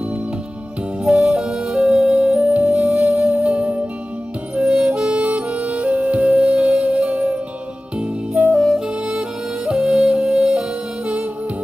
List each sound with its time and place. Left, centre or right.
1.0 s music: centre
3.4 s music: right
8.4 s music: right
9.8 s music: centre